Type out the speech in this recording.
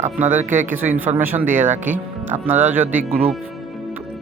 আপনাদেরকে কিছু ইনফরমেশন দিয়ে রাখি। আপনারা যদি গ্রুপ